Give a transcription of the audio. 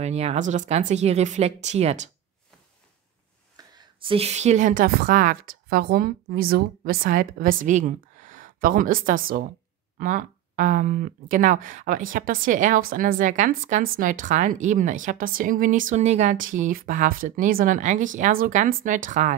Ja, also das Ganze hier reflektiert. Sich viel hinterfragt. Warum, wieso, weshalb, weswegen. Warum ist das so? Na, genau, aber ich habe das hier eher auf einer sehr ganz, ganz neutralen Ebene. Ich habe das hier irgendwie nicht so negativ behaftet, nee, sondern eigentlich eher so ganz neutral.